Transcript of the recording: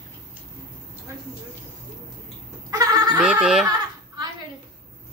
Bete.